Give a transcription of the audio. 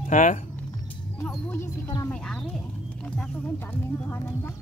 Ha? Mga ubuyis di ka na may-ari. Ay, sa ato gan paaryentuhanan da.